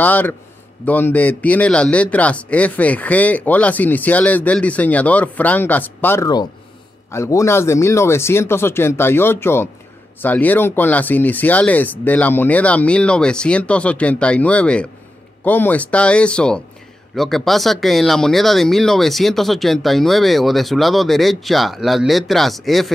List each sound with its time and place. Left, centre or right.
0.0 s a man's voice: centre